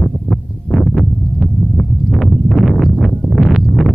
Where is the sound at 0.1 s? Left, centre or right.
Centre.